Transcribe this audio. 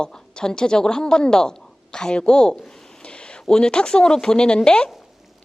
전체적으로 한 번 더 갈고 오늘 탁송으로 보내는데.